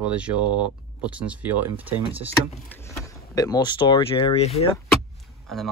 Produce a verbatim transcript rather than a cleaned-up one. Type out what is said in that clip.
Well as your buttons for your infotainment system. A bit more storage area here, and then